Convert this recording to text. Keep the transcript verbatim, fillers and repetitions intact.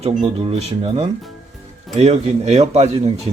정도 누르시면은 에어 긴 에어 빠지는 기능.